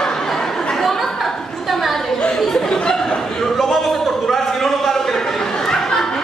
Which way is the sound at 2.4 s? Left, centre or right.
Centre.